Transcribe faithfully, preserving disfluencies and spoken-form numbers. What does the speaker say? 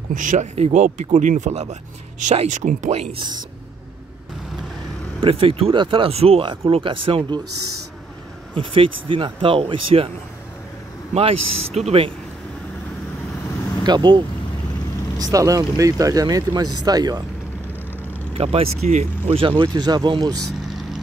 Com chá, igual o Picolino falava, chás com pães. Prefeitura atrasou a colocação dos enfeites de Natal esse ano. Mas tudo bem. Acabou instalando meio tardiamente, mas está aí, ó. Capaz que hoje à noite já vamos.